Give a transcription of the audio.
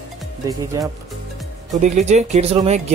देख लीजिए आप। तो देख लीजिए किड्स रूम है।